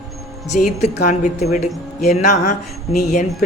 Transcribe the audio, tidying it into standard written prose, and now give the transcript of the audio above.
ஜெயித்து காண்பித்து விடு. ஏன்னா நீ என்